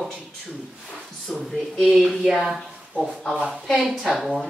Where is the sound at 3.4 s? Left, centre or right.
Centre.